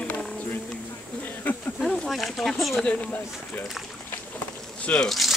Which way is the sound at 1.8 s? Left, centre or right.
Centre.